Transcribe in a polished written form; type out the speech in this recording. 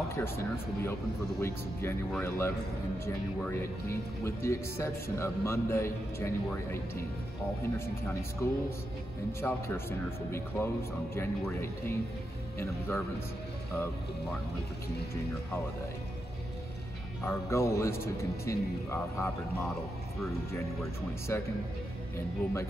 Care centers will be open for the weeks of January 11th and January 18th, with the exception of Monday, January 18th. All Henderson County schools and child care centers will be closed on January 18th in observance of the Martin Luther King Jr. holiday. Our goal is to continue our hybrid model through January 22nd, and we'll make